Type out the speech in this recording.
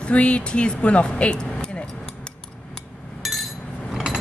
3 teaspoons of egg in it.